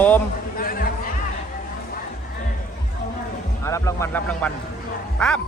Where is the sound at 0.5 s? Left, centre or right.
Left.